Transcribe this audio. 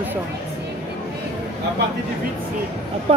Pessoal. A partir de 25.